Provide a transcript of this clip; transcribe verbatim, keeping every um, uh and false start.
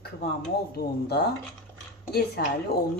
Kıvam olduğunda yeterli olmuş.